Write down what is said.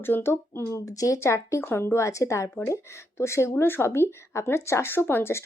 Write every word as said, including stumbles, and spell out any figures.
পর্যন্ত যে চারটি খণ্ড আছে তারপরে, তো সেগুলো সবই আপনার চারশো পঞ্চাশ।